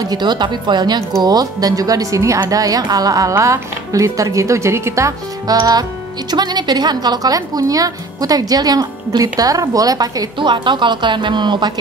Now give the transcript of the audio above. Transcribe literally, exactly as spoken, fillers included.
Gitu, tapi foilnya gold, dan juga di sini ada yang ala-ala glitter gitu. Jadi kita uh, cuman ini pilihan, kalau kalian punya kutek gel yang glitter boleh pakai itu, atau kalau kalian memang mau pakai.